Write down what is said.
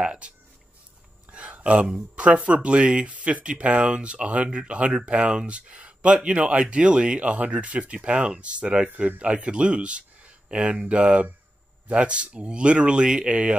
Preferably 50 pounds, 100 pounds, but, you know, ideally 150 pounds that I could lose. And that's literally a